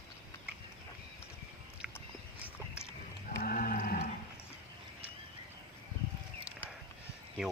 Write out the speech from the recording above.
หิว